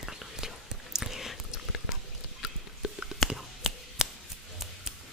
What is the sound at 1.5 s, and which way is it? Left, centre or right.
Chewing, left.